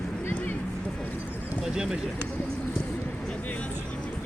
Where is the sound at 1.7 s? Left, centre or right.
Centre.